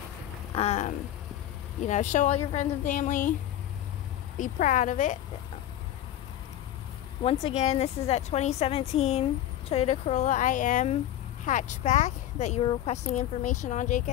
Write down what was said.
You know, show all your friends and family. Be proud of it. Once again, this is that 2017 Toyota Corolla IM hatchback that you were requesting information on, Jacob.